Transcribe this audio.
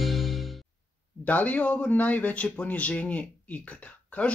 Da li je ovo najveće poniženje ikada? Kažu